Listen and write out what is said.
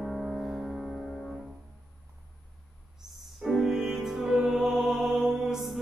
Si.